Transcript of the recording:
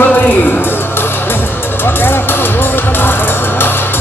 Please.